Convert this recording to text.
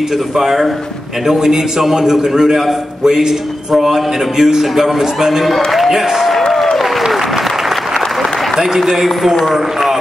To the fire, and don't we need someone who can root out waste, fraud, and abuse in government spending? Yes. Thank you, Dave, for